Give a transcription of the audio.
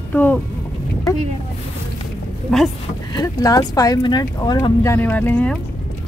तो बस last 5 minute और हम जाने वाले हैं।